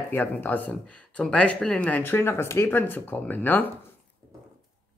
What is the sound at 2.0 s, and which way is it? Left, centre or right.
Speech, left.